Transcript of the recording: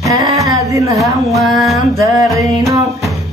Ad inhawan darino.